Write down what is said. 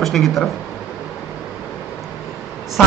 प्रश्न की तरफ।